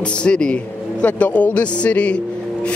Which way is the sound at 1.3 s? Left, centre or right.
Left.